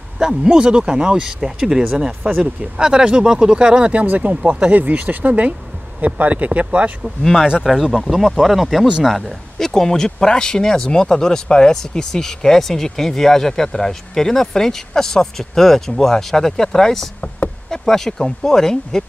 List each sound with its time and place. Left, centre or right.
0.2 s speech: centre
3.9 s speech: right
7.6 s speech: centre